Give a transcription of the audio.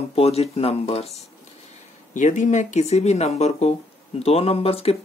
Composite numbers. यदि मैं किसी भी नंबर को दो नंबर्स के